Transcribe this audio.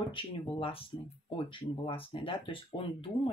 Очень властный, да, то есть он думает.